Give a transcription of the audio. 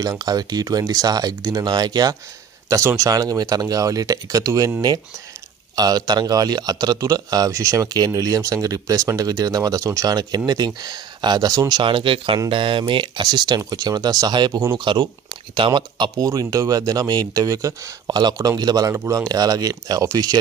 ලංකාවේ T20 සහ එක්දින නායකයා දසුන් ශානක මේ තරඟාවලියට එකතු වෙන්නේ තරඟාවලිය අතරතුර විශේෂයෙන්ම කේන් විලියම්සන්ගේ රිප්ලේස්මන්ට් එක විදිහට තමයි දසුන් ශානක එන්නේ. ඉතින් දසුන් ශානකගේ කණ්ඩායමේ ඇසිස්ටන්ට් කෝච් එහෙම නැත්නම් සහාය පුහුණුකරු ඉතාමත් අපූර්ව ඉන්ටර්විව් එකක් දෙනවා. මේ ඉන්ටර්විව් එක ඔයාලා ඔක්කොටම ගිහිල්ලා බලන්න පුළුවන් එයාලගේ ඔෆිෂියල්.